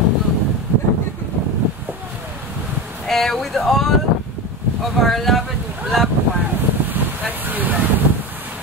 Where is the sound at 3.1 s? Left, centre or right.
Centre.